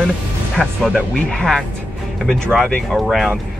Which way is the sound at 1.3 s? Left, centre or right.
Left.